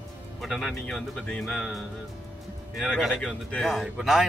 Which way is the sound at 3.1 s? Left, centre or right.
Centre.